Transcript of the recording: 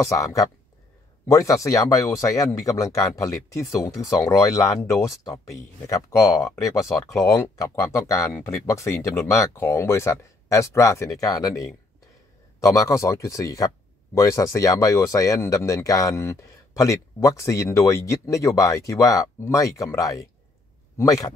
3 ครับ บริษัทสยามไบโอไซเอนซ์มีกำลังการผลิตที่สูงถึง 200 ล้านโดสต่อปีนะครับก็เรียกว่าสอดคล้องกับความต้องการผลิตวัคซีนจำนวนมากของบริษัทแอสตราเซเนกานั่นเอง ต่อมาข้อ 2.4 ครับบริษัทสยามไบโอไซเอนซ์ดำเนินการผลิตวัคซีนโดยยึดนโยบายที่ว่าไม่กำไร ไม่ขาด